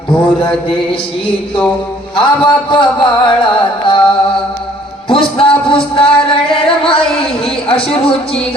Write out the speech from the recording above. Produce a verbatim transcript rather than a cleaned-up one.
दूर देशी तो हा बाप बाळाता, पुसता पुसता रडे रमाई ही अश्रूची.